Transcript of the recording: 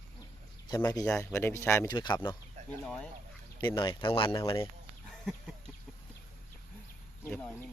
ใช่ไหมพี่ชายวันนี้พี่ชายไม่ช่วยขับเนาะ นิดน้อย นิดหน่อยทั้งวันนะวันนี้ นิดหน่อยนิด